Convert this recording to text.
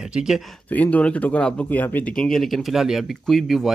ठीक है। तो इन दोनों के टोकन आप लोग को यहाँ पे दिखेंगे, लेकिन फिलहाल यहाँ पे कोई भी।